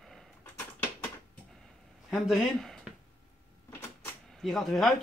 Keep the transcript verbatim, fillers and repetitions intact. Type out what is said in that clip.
Hem erin. Die gaat er weer uit.